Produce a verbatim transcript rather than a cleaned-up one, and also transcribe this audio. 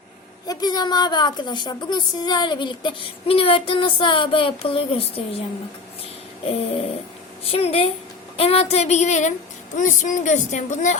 Hepinize merhaba arkadaşlar. Bugün sizlerle birlikte Mini World'de nasıl araba yapılır göstereceğim bak. Ee, şimdi envantere bir girelim. Bunun ismini göstereyim. Bunları.